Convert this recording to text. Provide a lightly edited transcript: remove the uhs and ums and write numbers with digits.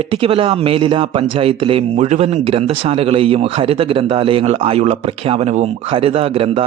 വെട്ടിക്കവല മേലില പഞ്ചായത്തിലെ മുഴുവൻ ഗ്രന്ഥശാലകളെയും ഹരിത ഗ്രന്ഥാലയങ്ങൾ ആയുള്ള പ്രഖ്യാപനവും ഹരിത.